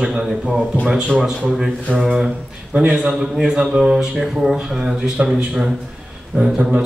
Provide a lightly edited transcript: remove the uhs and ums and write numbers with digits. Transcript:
Żegnanie po meczu, aczkolwiek no nie jest nam do śmiechu. Gdzieś tam mieliśmy ten mecz.